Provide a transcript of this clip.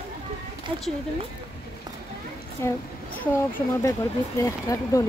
আইছো নি তুমি? সব সময় ব্যাগর ভিতরে একটা ডলি।